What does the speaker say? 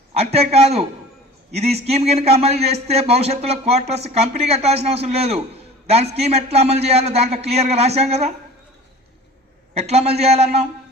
అంతేకాదు, ఇది స్కీమ్ కనుక అమలు చేస్తే భవిష్యత్తులో క్వార్టర్స్ కంపెనీ కట్టాల్సిన అవసరం లేదు. దాని స్కీమ్ ఎట్లా అమలు చేయాలో దాంట్లో క్లియర్గా రాశాం కదా, ఎట్లా అమలు చేయాలన్నాం.